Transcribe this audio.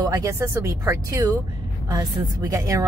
I guess this will be part two, since we got interrupted.